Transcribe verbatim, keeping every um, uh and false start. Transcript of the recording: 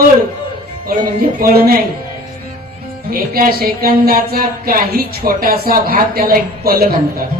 पळ, पळ म्हणजे पळ नाही, एका सेकंदाचा काही छोटासा भाग, त्याला एक पल म्हणतात.